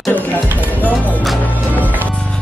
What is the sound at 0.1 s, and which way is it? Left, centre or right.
Music, left.